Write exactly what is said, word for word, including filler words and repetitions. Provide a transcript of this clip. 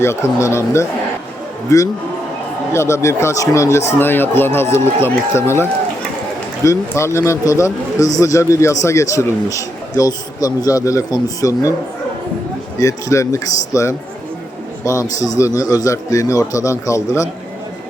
Yakın dönemde. Dün ya da birkaç gün öncesinden yapılan hazırlıkla muhtemelen dün parlamentodan hızlıca bir yasa geçirilmiş. Yolsuzlukla Mücadele Komisyonu'nun yetkilerini kısıtlayan, bağımsızlığını, özerkliğini ortadan kaldıran.